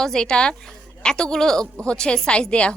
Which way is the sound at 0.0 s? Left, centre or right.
Centre.